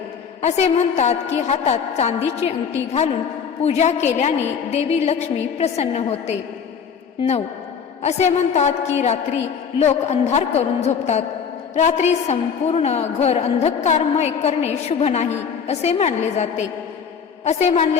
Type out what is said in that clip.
असे म्हणतात की हातात चांदीची अंगठी घालून पूजा केल्याने देवी लक्ष्मी प्रसन्न होते. 9. असे म्हणतात की रात्री लोक अंधार करून झोपतात. रात्री संपूर्ण घर अंधकारमय करणे शुभ नाही असे मानले जाते. असे मानले.